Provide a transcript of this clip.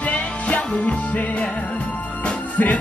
Встреча лучшее.